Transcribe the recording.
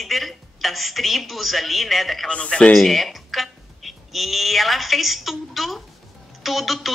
Das tribos ali, né, daquela novela de Sei. época. E ela fez tudo, tudo, tudo.